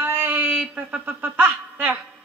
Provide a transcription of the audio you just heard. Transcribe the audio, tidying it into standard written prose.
There.